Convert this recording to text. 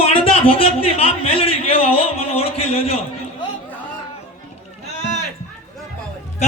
અણદા ભગતની બાપ મેલડી કેવા હો, મને ઓળખી લેજો.